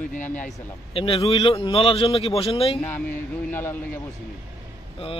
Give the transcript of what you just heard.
2 দিন আমি আইছিলাম। এমনি রুই নলার জন্য কি বসেন নাই? না, আমি রুই নলার লেগে বসিনি।